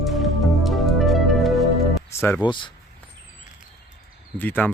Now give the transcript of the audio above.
Serwus. Witam.